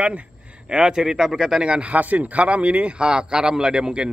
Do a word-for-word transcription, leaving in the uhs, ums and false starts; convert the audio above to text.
Ya, cerita berkaitan dengan Hasin Karam ini, ha, karam lah dia mungkin.